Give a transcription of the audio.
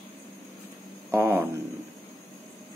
On.